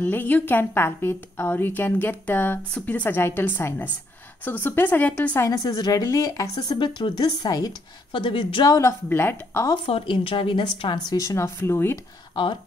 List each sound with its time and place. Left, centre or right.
0.0 s a woman's voice: left
5.5 s speech: left
6.8 s speech: left
7.2 s speech: left
8.1 s speech: left
8.6 s speech: left
9.1 s speech: left
10.0 s speech: left
11.1 s speech: left